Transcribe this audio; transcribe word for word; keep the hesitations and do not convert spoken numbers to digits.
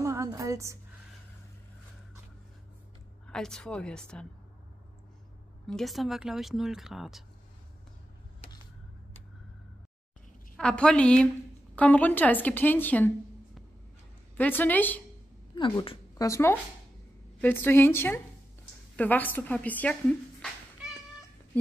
An als, als vorgestern. Und gestern war, glaube ich, null Grad. Apolli, komm runter, es gibt Hähnchen. Willst du nicht? Na gut. Cosmo, willst du Hähnchen? Bewachst du Papis Jacken?